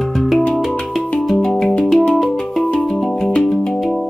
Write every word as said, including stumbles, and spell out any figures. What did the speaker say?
(no speech)